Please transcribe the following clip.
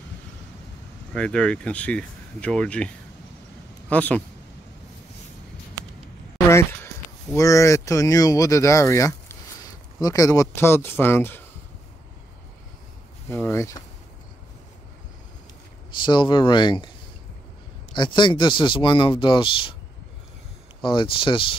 Right there you can see Georgie. Awesome. All right, we're at a new wooded area. Look at what Todd found. All right. Silver ring. I think this is one of those, well, it says